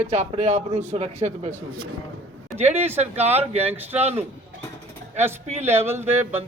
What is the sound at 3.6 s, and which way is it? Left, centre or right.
Speech, centre.